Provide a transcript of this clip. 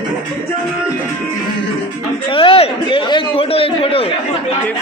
एक फोटो, एक फोटो।